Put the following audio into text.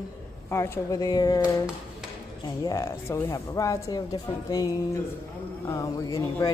Arch over there. And yeah, so we have a variety of different things. We're getting ready.